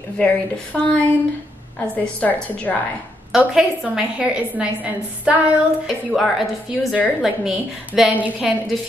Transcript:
Very defined as they start to dry. Okay, so my hair is nice and styled. If you are a diffuser like me, then you can diffuse.